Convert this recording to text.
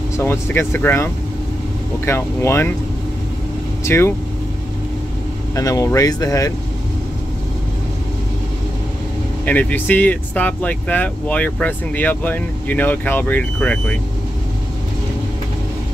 So once it's against the ground, we'll count 1, 2, and then we'll raise the head. And if you see it stop like that while you're pressing the up button, you know it calibrated correctly.